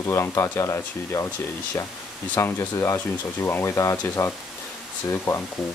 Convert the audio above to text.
让大家来去了解一下。以上就是阿迅手机网为大家介绍此款古。